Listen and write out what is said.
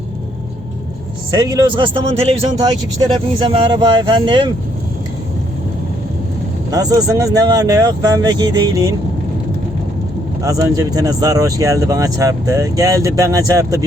Sevgili Özkastamonu Televizyon takipçileri, hepinize merhaba efendim. Nasılsınız, ne var ne yok, ben pek iyi değilim. Az önce bir tane zarhoş geldi, bana çarptı. Geldi bana çarptı.